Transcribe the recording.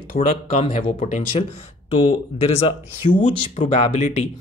थोड़ा कम है वो पोटेंशियल, तो there is a huge probability.